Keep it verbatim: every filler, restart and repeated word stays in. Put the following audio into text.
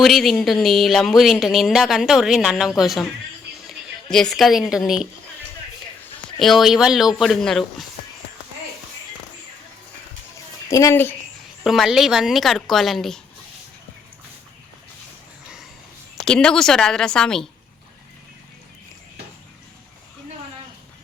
పూరి తింటుంది, లంబు తింటుంది. ఇందాకంతా ఉర్రింది అన్నం కోసం. జెస్కా తింటుంది. ఇగో ఇవాళ లోపడున్నారు. తినండి. ఇప్పుడు మళ్ళీ ఇవన్నీ కడుక్కోవాలండి. కింద కూర్చోరాదురా స్వామి.